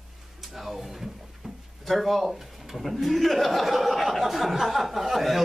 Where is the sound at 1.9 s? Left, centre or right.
Centre.